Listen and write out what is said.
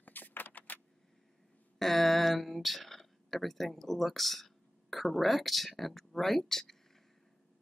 And everything looks correct and right.